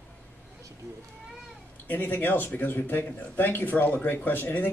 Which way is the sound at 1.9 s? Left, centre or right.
Left.